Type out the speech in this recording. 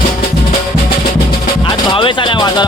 आज भावेश आल्या बाजारात.